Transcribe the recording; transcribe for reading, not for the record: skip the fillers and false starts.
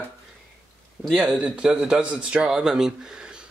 Yeah, it does its job. I mean,